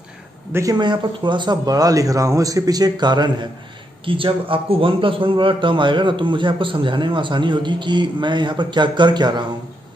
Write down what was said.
देखिए मैं यहाँ पर थोड़ा सा बड़ा लिख रहा हूँ, इसके पीछे एक कारण है कि जब आपको 1 + 1 वाला टर्म आएगा ना तो मुझे आपको समझाने में आसानी होगी कि मैं यहाँ पर क्या कर क्या रहा हूँ।